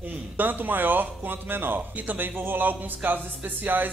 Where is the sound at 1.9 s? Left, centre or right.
Right.